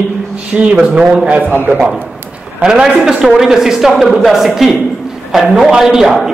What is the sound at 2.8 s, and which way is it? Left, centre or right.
A man's voice, centre.